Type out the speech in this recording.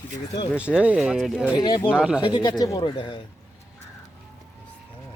বেশি না না, সেদিকে বড় এটা, হ্যাঁ।